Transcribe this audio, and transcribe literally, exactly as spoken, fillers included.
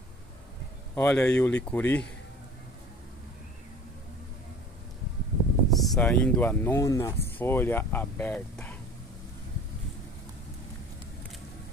Olha aí o licuri saindo a nona folha aberta.